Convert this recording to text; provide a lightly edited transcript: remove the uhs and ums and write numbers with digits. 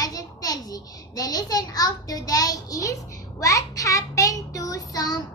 Thalji. The lesson of today is what happened to some